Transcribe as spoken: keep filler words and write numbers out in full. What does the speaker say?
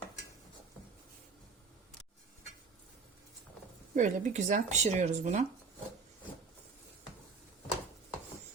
Böyle bir güzel pişiriyoruz bunu.